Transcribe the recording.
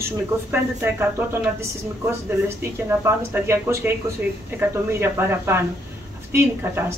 25% τον αντισεισμικό συντελεστή και να πάμε στα 220 εκατομμύρια παραπάνω. Αυτή είναι η κατάσταση.